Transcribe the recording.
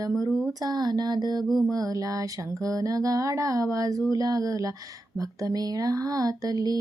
डमरूचा नाद घुमला, शंख नगाडा वाजू लागला, भक्तमेळा हा तल्लीन.